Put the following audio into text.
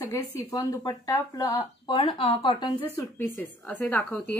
सगळे सिफॉन दुपट्टा पण कॉटनचे सूट पीसेस असे दाखवते.